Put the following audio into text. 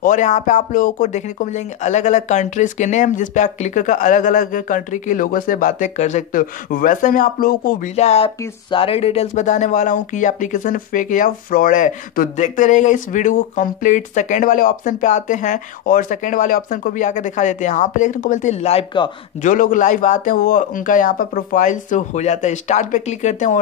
और यहाँ पे आप लोगों को देखने को मिलेंगे अलग अलग कंट्रीज़ के नेम, जिस पे आप क्लिक करके अलग अलग कंट्री के लोगों से बातें कर सकते हो। वैसे मैं आप लोगों को वीला ऐप की सारे डिटेल्स बताने वाला हूँ कि ये एप्लीकेशन फेक या फ्रॉड है, तो देखते रहेगा इस वीडियो को कंप्लीट। सेकंड वाले ऑप्शन पे आते हैं और सेकंड वाले ऑप्शन को भी आके दिखा देते हैं। यहाँ पे देखने को मिलती है लाइव का, जो लोग लाइव आते हैं वो उनका यहाँ पर प्रोफाइल शो हो जाता है। स्टार्ट पे क्लिक करते हैं। और